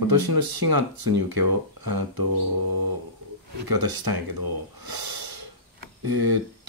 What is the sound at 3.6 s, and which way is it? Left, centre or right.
Speech, right.